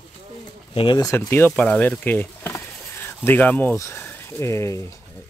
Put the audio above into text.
En ese sentido, para ver que, digamos,